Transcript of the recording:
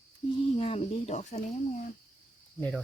นี่งามอีดีดอกสะนี้งาม ในดอก